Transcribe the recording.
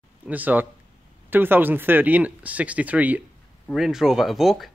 This is our 2013 63 Range Rover Evoque.